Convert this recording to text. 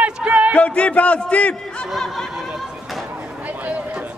Go deep, Alex, deep!